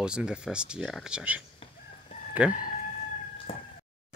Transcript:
Was in the first year actually. Okay.